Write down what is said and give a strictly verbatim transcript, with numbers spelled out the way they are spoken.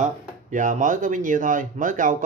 Đó, giờ mới có bấy nhiêu thôi, mới câu.